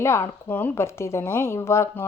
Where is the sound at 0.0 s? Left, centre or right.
Centre.